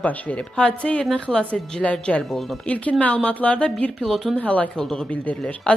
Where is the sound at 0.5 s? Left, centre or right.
Left.